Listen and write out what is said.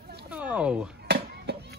No.